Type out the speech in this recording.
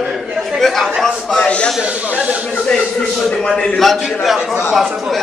Il peut apprendre par Il y a des médecins ici, il faut demander le L'adulte peut apprendre par tous les